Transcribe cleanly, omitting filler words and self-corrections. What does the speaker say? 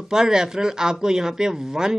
पर रेफरल आपको यहाँ पे 1